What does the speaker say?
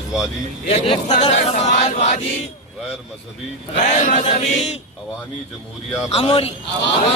वादी, एक मुक्तदर समाजवादी, गैर मजहबी, अवामी जमहूरिया।